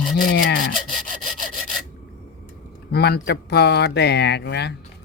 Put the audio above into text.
เหี้ย มันจะพอแดกนะ